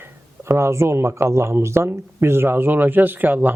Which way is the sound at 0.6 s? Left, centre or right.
Right.